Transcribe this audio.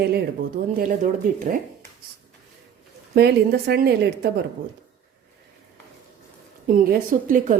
ಎಲೆ ಇಡ್ಬೋದು. ಒಂದು ಎಲೆ ದೊಡ್ಡದಿಟ್ಟರೆ ಮೇಲಿಂದ ಸಣ್ಣ ಎಲೆ ಇಡ್ತಾ ಬರ್ಬೋದು. ನಿಮಗೆ ಸುತ್ತಲಿಕ್ಕೆ.